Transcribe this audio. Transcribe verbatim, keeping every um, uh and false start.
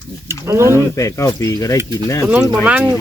อันนู้นแปดเก้าปีก็ได้กินนะ อันนู้นประมาณ